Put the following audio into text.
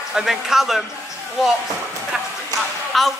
And then Callum flops out.